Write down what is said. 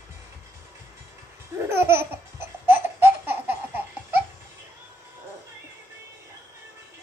(no speech)